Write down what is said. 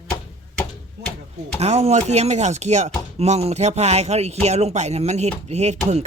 เอาหัวเทียงไม่เท่าเคียว มองแถวพายเขาอีเคียวลงไปน่ะ มันเห็ดเผิ่ง